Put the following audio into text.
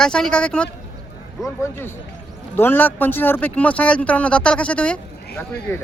काय सांगली काका किंमत? 2.25. 2,25,000 रुपये किंमत सांगायला मित्रांनो. दाताला कशा ते? दाखवी गेल्या.